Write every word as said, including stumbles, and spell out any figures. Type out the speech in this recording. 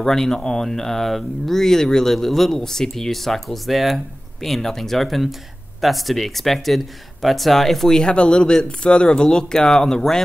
Running on uh, really, really little C P U cycles there, being nothing's open. That's to be expected. But uh, if we have a little bit further of a look uh, on the RAM